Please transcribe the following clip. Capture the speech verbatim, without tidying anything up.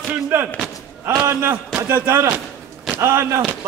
Pasundan, Tanah Pajajaran, tanah.